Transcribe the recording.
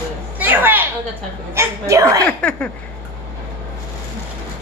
Do it! I don't got time for this. Just do it!